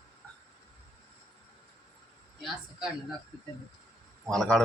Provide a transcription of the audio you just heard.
हे असं काढणं लागतं त्याला. मला काढ.